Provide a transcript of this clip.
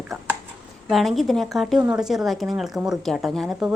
വേണമെങ്കിൽ ഇതിനെക്കാട്ടി ഒന്നുകൂടെ ചെറുതാക്കി നിങ്ങൾക്ക് മുറിക്കാം കേട്ടോ. ഞാനിപ്പോൾ.